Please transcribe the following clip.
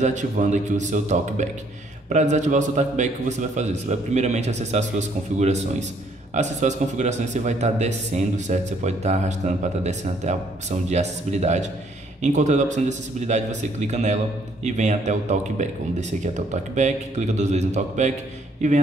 Desativando aqui o seu TalkBack. Para desativar o seu TalkBack, o que você vai fazer? Você vai primeiramente acessar suas configurações. Acessar as configurações, você vai estar descendo, certo? Você pode estar arrastando para estar descendo até a opção de acessibilidade. Encontrando a opção de acessibilidade, você clica nela e vem até o TalkBack. Vamos descer aqui até o TalkBack, clica duas vezes no TalkBack e vem.